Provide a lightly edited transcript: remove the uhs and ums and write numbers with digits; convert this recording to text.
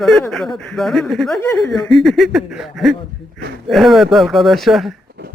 Benim üstüme geliyor. Evet arkadaşlar.